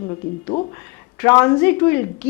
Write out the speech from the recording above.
কিন্তু transit will.